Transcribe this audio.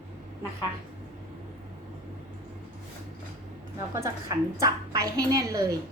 นะคะ เราก็จะขันจับไปให้แน่นเลย